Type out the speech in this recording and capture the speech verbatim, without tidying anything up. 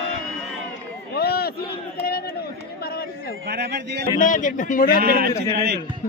బరాబర్.